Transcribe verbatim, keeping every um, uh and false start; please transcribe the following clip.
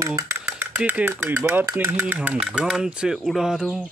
ठीक है, कोई बात नहीं, हम गन से उड़ा दो।